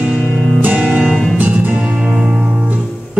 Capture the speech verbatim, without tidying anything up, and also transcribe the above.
(no speech)